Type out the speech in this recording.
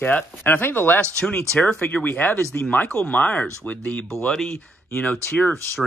At. And I think the last Toony Terror figure we have is the Michael Myers with the bloody, you know, tear string.